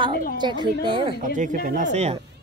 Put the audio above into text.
Tsev khwv pem. Tsev khwv pem no xwb yom.